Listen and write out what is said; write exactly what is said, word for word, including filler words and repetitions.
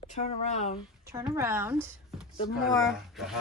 Turn around. Turn around. The more.